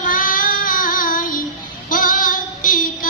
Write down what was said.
ভক্তি।